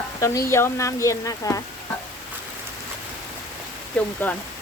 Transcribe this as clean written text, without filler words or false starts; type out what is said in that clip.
ตอนนี้ย้อมน้ำเย็นนะคะ จุ่มก่อน